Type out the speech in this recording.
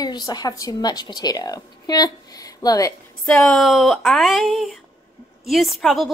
I have too much potato. Love it. So I used probably